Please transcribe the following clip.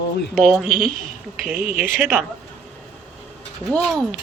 멍이. 오케이, 이게 3단. 우와.